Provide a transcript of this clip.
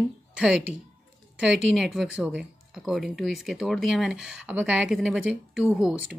30 networks हो गए according to इसके, तोड़ दिया मैंने। अब बकाया कितने बचे? 2 होस्ट।